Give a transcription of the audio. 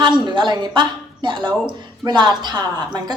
หรืออะไรอย่างงี้ปะเนี่ยแล้วเวลาทามันก็